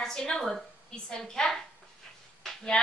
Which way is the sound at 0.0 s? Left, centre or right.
Centre.